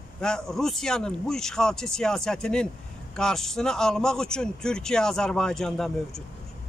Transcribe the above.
Və Rusiyanın bu işğalçı siyasətinin qarşısını almaq üçün Türkiyə Azərbaycanda mövcuddur.